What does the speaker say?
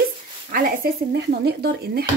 على أساس ان إحنا نقدر ان إحنا.